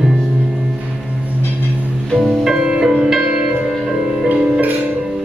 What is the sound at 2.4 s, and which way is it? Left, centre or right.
Music, centre.